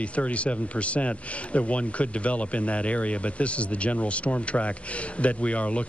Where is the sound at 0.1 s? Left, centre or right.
Left.